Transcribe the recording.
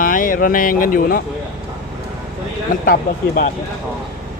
ม้ระแนงกันอยู่เนาะ มันตับละกี่บาทเนี่ย